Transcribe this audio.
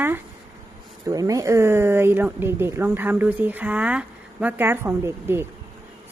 สวยไหมเอ่ยลองเด็กๆลองทำดูสิคะ ว่าการ์ดของเด็กๆ